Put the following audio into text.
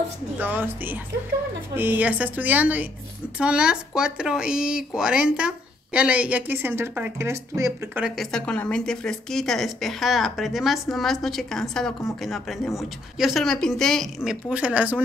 2 días. Y ya está estudiando. Y son las 4:40. Ya quise entrar para que él estudie, porque ahora que está con la mente fresquita, despejada, aprende más. No más noche cansado, como que no aprende mucho. Yo solo me pinté, me puse las uñas.